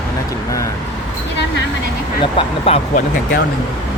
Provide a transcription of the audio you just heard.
น่ากินมาก พี่รับน้ำอะไรไหมคะ น้ำเปล่าขวดน้ำแข็งแก้วหนึ่ง